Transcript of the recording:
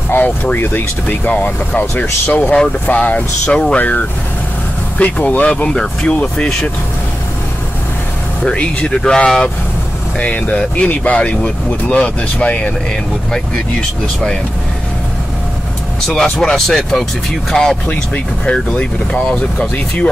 All three of these to be gone because they're so hard to find, so rare. People love them. They're fuel efficient. They're easy to drive, and anybody would love this van and would make good use of this van. So that's what I said, folks. If you call, please be prepared to leave a deposit, because if you